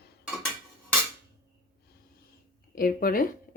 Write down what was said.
এরপরে।